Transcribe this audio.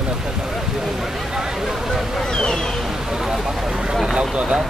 El auto acá.